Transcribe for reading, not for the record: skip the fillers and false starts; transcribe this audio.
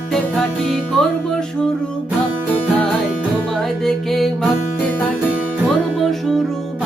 থাকি করব শুরু ভাব কোথায়, তোমায় দেখে ভাবতে থাকি করব শুরু।